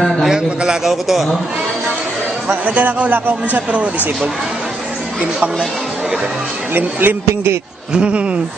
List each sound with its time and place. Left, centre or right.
0.2 s a man's voice: centre
0.8 s a man's voice: centre
2.4 s a man's voice: right
6.7 s a man's voice: right
7.9 s speech: right